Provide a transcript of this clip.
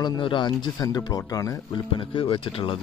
നമ്മളിന്ന് ഒരു 5 സെൻറ്റ് പ്ലോട്ടാണ് വിൽപ്പനക്ക് വെച്ചിട്ടുള്ളത്.